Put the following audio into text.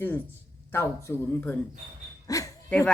ซื้อ90เพิ่นแต่ว่า